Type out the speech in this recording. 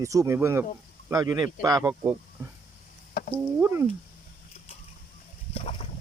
สิซูมให้เบิ่งครับ เราอยู่ในป่าผักกก พู้น